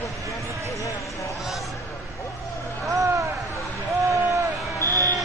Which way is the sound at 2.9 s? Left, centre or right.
Right.